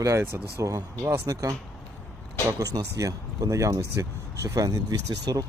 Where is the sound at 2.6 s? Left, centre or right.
Right.